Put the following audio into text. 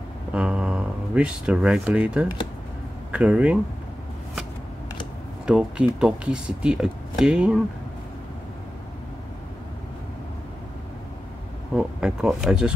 Risk the Regulator, Karin, Doki Doki City again. Oh, I just